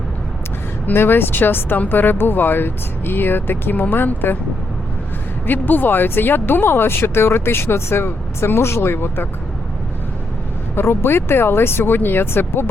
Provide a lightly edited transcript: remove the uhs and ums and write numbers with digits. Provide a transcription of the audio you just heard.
Не весь час там перебувають. І такі моменти відбуваються. Я думала, що теоретично це можливо так робити, але сьогодні я це побачила.